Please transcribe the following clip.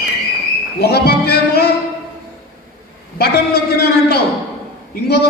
ఒక పక్కేమో బటన్ నొక్కినానంటావు, ఇంకొక.